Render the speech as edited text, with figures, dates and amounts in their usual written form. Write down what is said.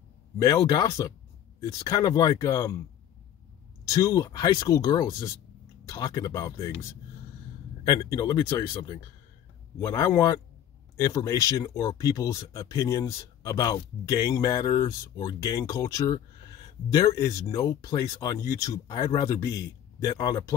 Male gossip. It's kind of like two high school girls just talking about things. And, you know, let me tell you something. When I want information or people's opinions about gang matters or gang culture, there is no place on YouTube I'd rather be than on a